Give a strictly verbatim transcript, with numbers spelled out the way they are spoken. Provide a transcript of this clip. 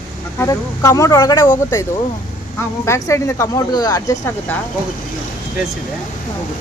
ಮತ್ತೆ ಇದು ಕಮೋಡ್ ಒಳಗಡೆ ಹೋಗುತ್ತಾ ಇದು? ಹಾ, ಹೋಗುತ್ತೆ. ಬ್ಯಾಕ್ ಸೈಡಿಂದ ಕಮೋಡ್ ಅಡ್ಜಸ್ಟ್ ಆಗುತ್ತಾ? ಹೋಗುತ್ತೆ, ಸ್ಪೇಸ್ ಇದೆ, ಹೋಗುತ್ತೆ.